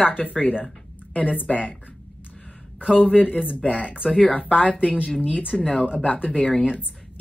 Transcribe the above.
Dr. Freda, and it's back. COVID is back. So here are 5 things you need to know about the variants.